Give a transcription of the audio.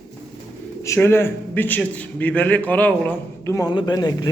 Şöyle bir çift biberli kara oğlan dumanlı benekli.